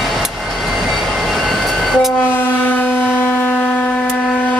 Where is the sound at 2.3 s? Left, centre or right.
Left.